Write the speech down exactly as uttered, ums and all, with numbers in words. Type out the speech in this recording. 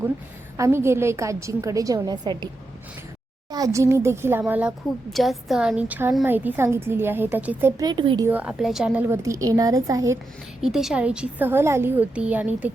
आम्ही गेलो एका आजींकडे जेवण्यासाठी. त्या आजींनी देखील आम्हाला खूप जास्त आणि छान माहिती सांगितलेली आहे. त्याचे सेपरेट व्हिडिओ आपल्या चॅनलवरती येणारच आहेत. इथे शाळेची सहल आली होती आणि इथे.